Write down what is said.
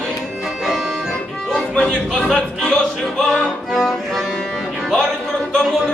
І дух мені козацький ожива, і варить круто.